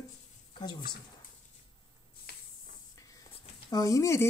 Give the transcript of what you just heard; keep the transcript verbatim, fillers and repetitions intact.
가지고 있습니다. 어, 임의의.